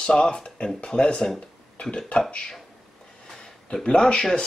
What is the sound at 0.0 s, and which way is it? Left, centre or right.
Speech, left.